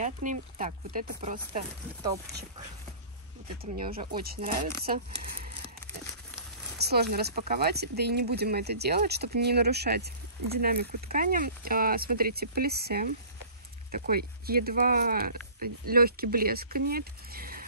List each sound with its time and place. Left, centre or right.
0.0 s speech: right
3.7 s speech: right
6.8 s speech: right